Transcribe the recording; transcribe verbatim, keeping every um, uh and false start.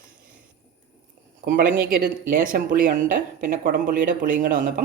കുമ്പളങ്ങയ്ക്കൊരു ലേശം പുളിയുണ്ട്, പിന്നെ കുടംപുളിയുടെ പുളിയും കൂടെ വന്നപ്പം.